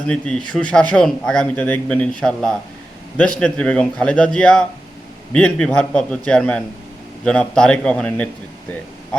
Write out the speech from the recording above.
রাজনীতি, সুশাসন আগামীতে দেখবেন ইনশাল্লাহ দেশনেত্রী বেগম খালেদা জিয়া, বিএনপি ভারপ্রাপ্ত চেয়ারম্যান জনাব তারেক রহমানের নেতৃত্বে।